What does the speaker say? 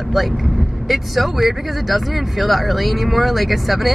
Like, it's so weird because it doesn't even feel that early anymore. Like a 7